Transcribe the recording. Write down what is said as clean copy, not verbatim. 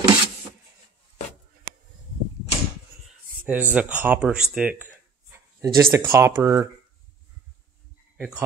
This is a copper stick. It's just a copper